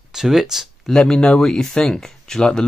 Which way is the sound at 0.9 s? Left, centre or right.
Left.